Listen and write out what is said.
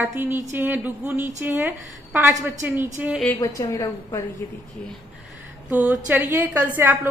नीचे हैं, डुग्गू नीचे हैं, 5 बच्चे नीचे हैं, एक बच्चा मेरा ऊपर है, ये देखिए। तो चलिए कल से आप लोग।